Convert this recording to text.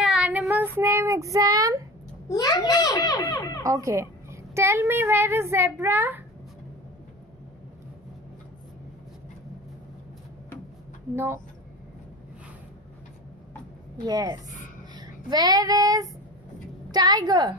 Animals name exam? Yes. Okay. Tell me, where is zebra? No. Yes. Where is tiger?